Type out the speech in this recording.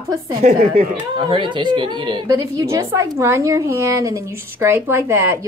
Placenta. I heard it tastes good. Eat it. But if you just like run your hand and then you scrape like that,